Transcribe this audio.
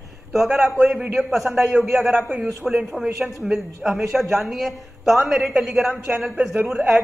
तो अगर आपको ये वीडियो पसंद आई होगी, अगर आपको यूजफुल इन्फॉर्मेशन हमेशा जाननी है तो आप मेरे टेलीग्राम चैनल पे ज़रूर ऐड।